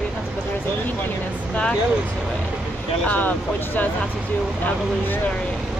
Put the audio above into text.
But there's a kinkiness factor to it, which does have to do with evolutionary.